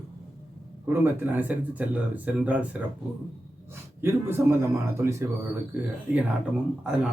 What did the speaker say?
குடும்பத்தில் அனுசரித்து சென்றால் சிறப்பு. இரும்பு சம்பந்தமான தொழில் செய்பவர்களுக்கு அதிக நாட்டமும் அதனால்.